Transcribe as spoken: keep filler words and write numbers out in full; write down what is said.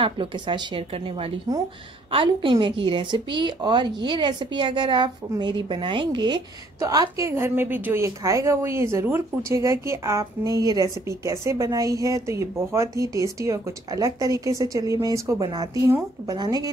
आप लोग के साथ शेयर करने वाली हूँ आलू कीमे की रेसिपी। और ये रेसिपी अगर आप मेरी बनाएंगे तो आपके घर में भी जो ये खाएगा वो ये ज़रूर पूछेगा कि आपने ये रेसिपी कैसे बनाई है। तो ये बहुत ही टेस्टी और कुछ अलग तरीके से, चलिए मैं इसको बनाती हूँ। तो बनाने के